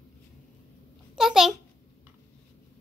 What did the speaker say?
Nothing.